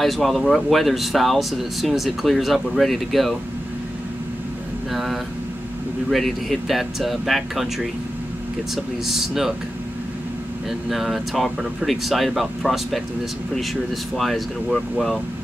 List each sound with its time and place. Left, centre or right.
0.0 s speech: centre
4.9 s speech: centre
10.9 s speech: centre
14.1 s speech: centre